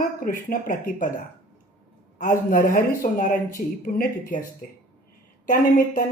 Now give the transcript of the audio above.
कृष्ण प्रतिपदा. आज नरहरी सोनारांची पुण्यतिथी असते. त्यानिमित्ताने.